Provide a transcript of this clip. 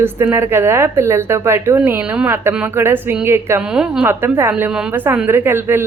చూస్తున్నారు కదా, పిల్లలతో పాటు నేను మా అత్తమ్మ కూడా స్వింగ్ ఎక్కాము. మొత్తం ఫ్యామిలీ మెంబర్స్ అందరూ కలిపి.